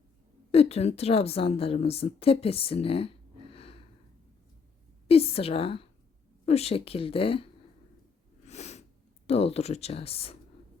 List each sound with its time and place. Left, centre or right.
0.5 s a woman's voice: left
3.5 s a sound: left
5.0 s a sound: left
6.4 s a woman's voice: left
8.4 s sneeze: left
9.2 s a woman's voice: left